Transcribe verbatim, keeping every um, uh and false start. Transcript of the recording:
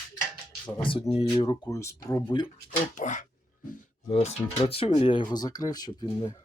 Зараз однією рукою спробую. Опа! Зараз він працює, я його закрив, щоб він не.